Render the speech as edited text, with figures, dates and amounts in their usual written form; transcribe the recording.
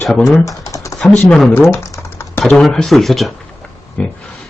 자본은 30만원으로 가정을 할 수 있었죠. 예.